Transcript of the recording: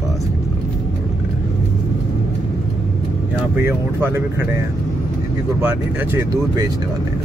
पास की तरफ। यहाँ पे ये ऊँट वाले भी खड़े हैं, इनकी कुर्बानी। अच्छा, ये दूध बेचने वाले हैं।